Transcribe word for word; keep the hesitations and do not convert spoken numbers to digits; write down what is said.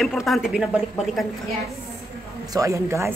Importante, binabalik-balikan ka. Yes. So, ayan guys.